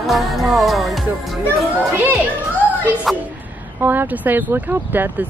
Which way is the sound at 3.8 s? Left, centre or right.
Right.